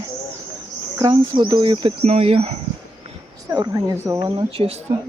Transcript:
Кран з водою питною. Все організовано чисто.